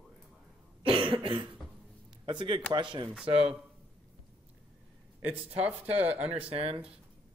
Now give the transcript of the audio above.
That's a good question. So it's tough to understand.